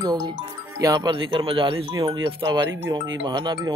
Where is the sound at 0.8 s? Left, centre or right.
Right.